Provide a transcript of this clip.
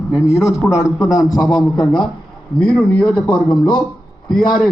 నేను ఈరోజు కూడా అడుగుతున్నాను సభాముఖంగా, మీరు నియోజకవర్గంలో టీఆర్ఎస్.